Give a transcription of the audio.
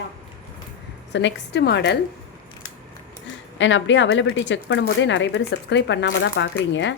So next model. And அப்படியே availability check பண்ணும்போதே நிறைய பேர் சப்ஸ்கிரைப் பண்ணாமல் தான் பார்க்குறீங்க.